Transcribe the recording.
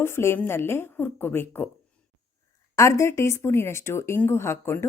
ಫ್ಲೇಮ್ನಲ್ಲೇ ಹುರ್ಕೋಬೇಕು. ಅರ್ಧ ಟೀ ಸ್ಪೂನಿನಷ್ಟು ಇಂಗು ಹಾಕ್ಕೊಂಡು.